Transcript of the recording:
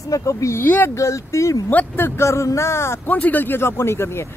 में कभी ये गलती मत करना। कौन सी गलती है जो आपको नहीं करनी है?